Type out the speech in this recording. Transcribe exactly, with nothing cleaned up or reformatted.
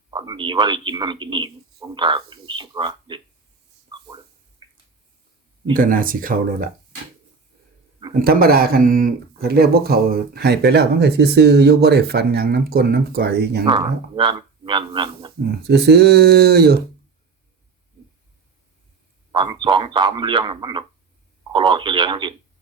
ฝันดีว่าได้กินนั่นกินนี่ผมตาก็เลยคิดว่าเด็กเขาเลย มันก็น่าสิเข้าแล้วล่ะ อันธรรมดาคันคันเรียกบ่เข้าให้ไปแล้วมันก็ซื่อๆอยู่บ่ได้ฟันหยังน้ำก้นน้ำก่อยหยัง อ่า แล้ว แม่นแม่นแม่นแม่น อืมซื่อๆอยู่ ฝันสองสามเรื่องมันแบบคอรอเฉลี่ยจังซี่